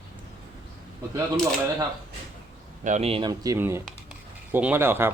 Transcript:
มะเขือก็ลวกเลยนะครับ แล้วนี่น้ำจิ้มนี่ปรุงมาแล้วครับ